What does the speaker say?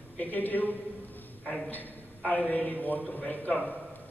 AKTU, and I really want to welcome.